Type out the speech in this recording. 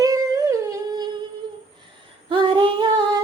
അരയാൽ.